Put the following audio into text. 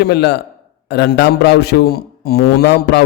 രണ്ടാം പ്രാവശ്യവും മൂന്നാം.